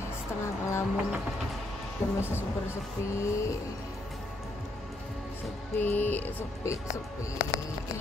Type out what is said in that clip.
Setengah ngelamun dan masih super sepi. Sepi, sepi, sepi.